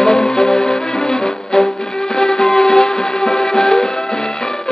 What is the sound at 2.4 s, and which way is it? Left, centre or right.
Music, left.